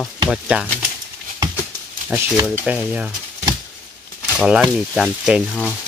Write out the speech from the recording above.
Ua cas tab sis ua li peb hais yog kom lawv nws cas pes ho.